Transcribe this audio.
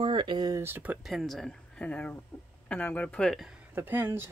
Is to put pins in, and I'm going to put the pins.